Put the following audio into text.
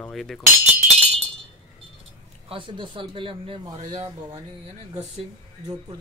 ये देखो, आज से 10 साल पहले हमने महाराजा भवानी यानी गज सिंह जोधपुर।